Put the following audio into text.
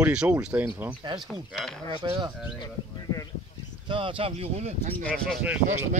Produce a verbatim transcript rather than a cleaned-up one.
Det i sol i stedet for. Ja, det skulle. Ja. Det er bedre. Så tager vi lige rulle. Han er første mand.